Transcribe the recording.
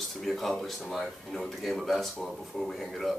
To be accomplished in life, you know, with the game of basketball before we hang it up.